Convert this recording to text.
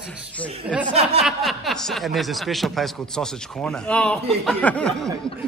Street. And there's a special place called Sausage Corner. Oh. Yeah.